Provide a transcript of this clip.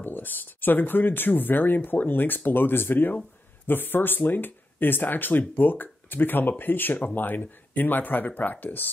Herbalist. So I've included two very important links below this video. The first link is to actually book to become a patient of mine in my private practice.